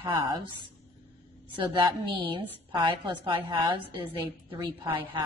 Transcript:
Halves. So that means pi plus pi halves is a 3 pi halves.